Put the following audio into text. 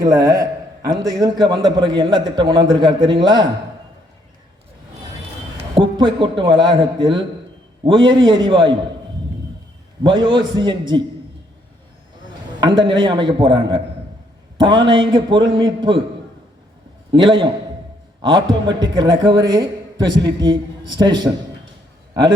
அந்த இதுக்கு வந்த பிறகு என்ன திட்டம் கொண்டாந்துருக்காரு தெரியுங்களா? குப்பை கொட்டும் வளாகத்தில் உயர் எரிவாயு பயோ சிஎன்ஜி அந்த நிலையம் அமைக்க போறாங்க. தானியங்கி பொருள் மீட்பு நிலையம், automatic recovery facility station.